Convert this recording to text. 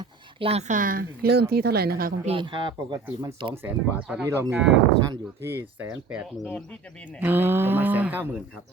ราคาเริ่มที่เท่าไหร่นะคะคุณพี่ ราคาปกติมัน200,000กว่า ตอนนี้เรามีโปรโมชั่นอยู่ที่180,000 อ๋อ ประมาณ190,000ครับ